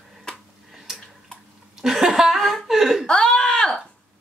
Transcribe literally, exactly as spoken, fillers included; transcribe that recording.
Ah!